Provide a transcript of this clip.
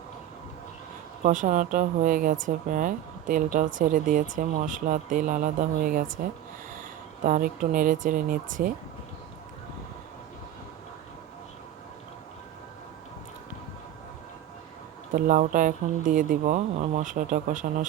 কষানোটা হয়ে গেছে প্রায়, তেলটাও ছেড়ে দিয়েছে, মশলা তেল আলাদা হয়ে গেছে। তার একটু নেড়ে চেড়ে নিচ্ছি। তো লাউটা এখন দিয়ে দিব, আমার মশলাটা কষানো।